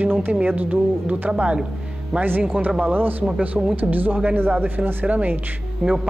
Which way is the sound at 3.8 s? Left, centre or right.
Right.